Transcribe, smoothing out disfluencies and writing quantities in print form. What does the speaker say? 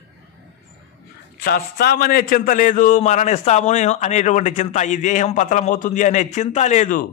చస్తామనే చింత లేదు, మరణిస్తాము అనేటువంటి చింత, ఈ దేహం పతనమవుతుంది అనే చింత లేదు.